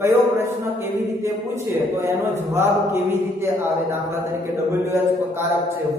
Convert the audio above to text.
કયો પ્રશ્ન કેવી રીતે પૂછે તો એનો જવાબ કેવી રીતે આવે. દાખલા તરીકે WH કારક છે.